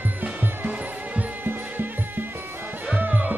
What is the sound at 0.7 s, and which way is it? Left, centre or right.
Music, right.